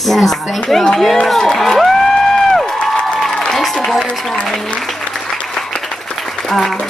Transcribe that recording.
Yes, thank you all very much for coming. Thanks to Borders for having us.